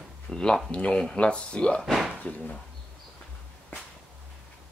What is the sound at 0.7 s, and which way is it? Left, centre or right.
Speech, left.